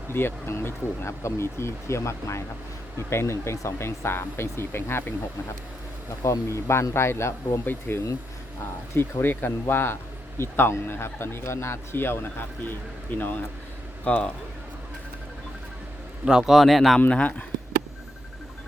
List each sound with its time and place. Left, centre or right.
0.1 s speech: left
6.5 s speech: left; by 14.3 s centre
16.2 s speech: centre
17.1 s speech: centre